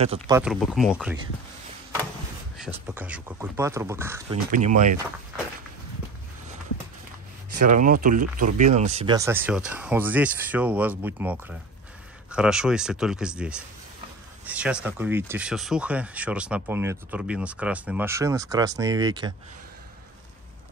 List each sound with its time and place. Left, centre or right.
0.0 s speech: centre
0.4 s speech: centre
2.5 s speech: centre
4.5 s speech: right
7.6 s speech: right